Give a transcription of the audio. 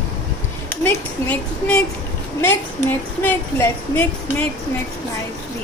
Mix, mix, mix, mix, mix, mix. Let's mix, mix, mix nicely.